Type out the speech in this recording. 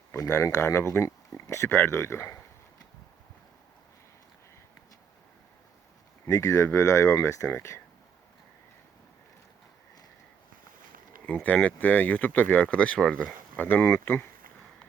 Bunların karnı bugün süper doydu. Ne güzel böyle hayvan beslemek. İnternette, YouTube'da bir arkadaş vardı. Adını unuttum.